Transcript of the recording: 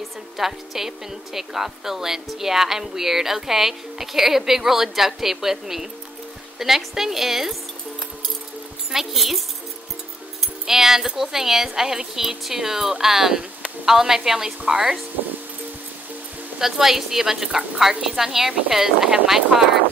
Piece of duct tape and take off the lint. Yeah, I'm weird, okay? I carry a big roll of duct tape with me. The next thing is my keys. And the cool thing is I have a key to all of my family's cars. So that's why you see a bunch of car keys on here, because I have my car,